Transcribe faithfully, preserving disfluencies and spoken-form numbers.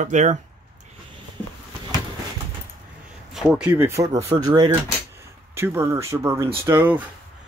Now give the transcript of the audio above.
Up there. Four cubic foot refrigerator, two burner Suburban stove.